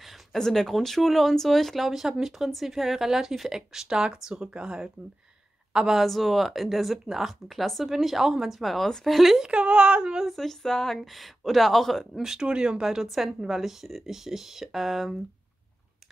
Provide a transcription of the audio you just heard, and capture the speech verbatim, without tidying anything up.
Also in der Grundschule und so, ich glaube, ich habe mich prinzipiell relativ stark zurückgehalten. Aber so in der siebten, achten Klasse bin ich auch manchmal ausfällig geworden, muss ich sagen. Oder auch im Studium bei Dozenten, weil ich, ich, ich, ähm,